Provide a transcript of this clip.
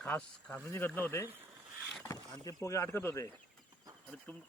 खास खास निघत नव्हते आणि ते पोगे अटकत होते. आणि.